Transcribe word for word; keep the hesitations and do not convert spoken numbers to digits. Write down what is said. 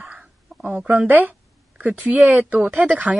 어, 그런데 그 뒤에 또 테드 강연